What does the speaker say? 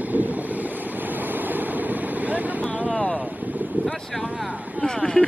你在干嘛了？太小了。